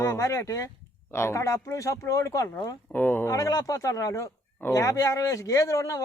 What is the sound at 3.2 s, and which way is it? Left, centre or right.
Speech, left.